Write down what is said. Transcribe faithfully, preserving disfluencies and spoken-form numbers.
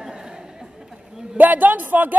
But don't forget.